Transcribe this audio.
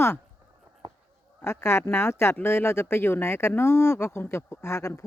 อากาศหนาวจัดเลยเราจะไปอยู่ไหนกันเนาะก็คงจะพากัน